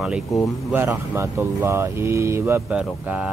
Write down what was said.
Assalamualaikum warahmatullahi wabarakatuh.